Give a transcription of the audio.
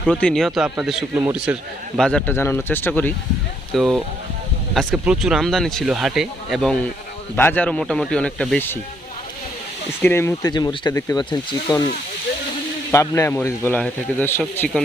প্রতিনিয়ত আপনাদের শুকনো মরিচের বাজারটা জানানোর চেষ্টা করি। তো আজকে প্রচুর আমদানি ছিল হাটে এবং বাজারও মোটামুটি অনেকটা বেশি। স্ক্রিনে এই মুহূর্তে যে মরিচটা দেখতে পাচ্ছেন চিকন পাবনায়া মরিচ বলা হয়ে থাকে দর্শক। চিকন।